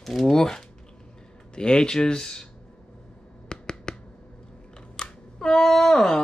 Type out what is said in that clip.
Ooh, the H's. Oh.